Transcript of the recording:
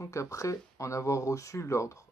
Qu'après en avoir reçu l'ordre.